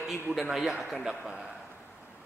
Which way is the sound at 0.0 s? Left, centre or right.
Centre.